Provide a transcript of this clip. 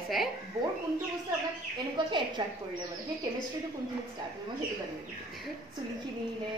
চাই। বৌৰ কোনটো বস্তু আপোনাক এনেকুৱাকৈ এট্ৰেক্ট কৰিলে, মানে সেই কেমেষ্ট্ৰিটো কোনখিনিত ষ্টাৰ্ট হ'ল, মই সেইটো জানিব বিচাৰিছোঁ। চুলিখিনি নে?